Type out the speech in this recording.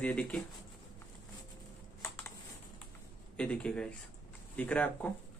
ये देखिए गाइस, दिख रहा है आपको।